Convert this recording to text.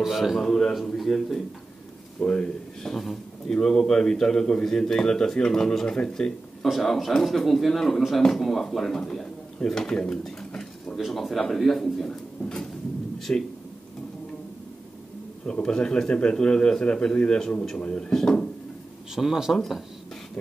La armadura suficiente, pues. Y luego, para evitar que el coeficiente de dilatación no nos afecte. O sea, vamos, sabemos que funciona, lo que no sabemos cómo va a actuar el material. Efectivamente. Porque eso con cera perdida funciona. Sí. Lo que pasa es que las temperaturas de la cera perdida son mucho mayores. ¿Son más altas?